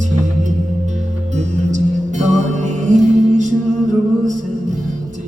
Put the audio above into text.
ที หนึ่งที่ตอนนี้ฉันรู้สึกจะ